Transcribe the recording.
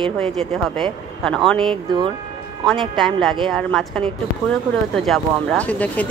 বের হয়ে যেতে হবে, কারণ অনেক দূর, অনেক টাইম লাগে। আর মাঝখানে একটু ঘুরে ঘুরেও তো যাব আমরা। দেখে।